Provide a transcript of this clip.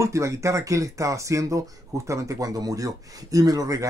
Última guitarra que él estaba haciendo justamente cuando murió. Y me lo regaló.